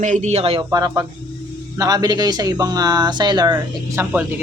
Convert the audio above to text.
May idea kayo para pag nakabili kayo sa ibang seller, example, di